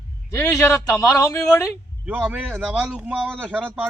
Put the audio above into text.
જેવી શરત તમારો હમી વળી? જો અમે નવા લુકમાં આવે તો શરત.